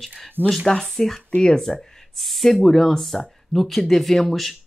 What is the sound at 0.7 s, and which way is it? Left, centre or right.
Speech, centre.